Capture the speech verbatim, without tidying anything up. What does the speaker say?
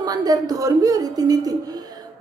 মুসলমানদের ধর্মীয় রীতিনীতি।